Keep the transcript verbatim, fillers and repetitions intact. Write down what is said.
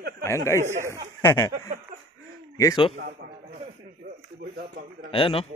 Ayan guys. Guys, oh. Ayan oh.